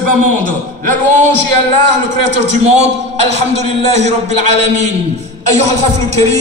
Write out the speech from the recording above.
Bas monde. La louange est à Allah, le créateur du monde. Alhamdulillahi Rabbil Alamin. أيها الحفل الكريم.